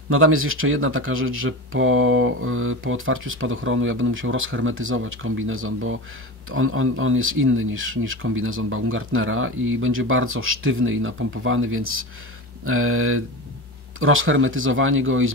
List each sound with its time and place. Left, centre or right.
0.1 s speech: right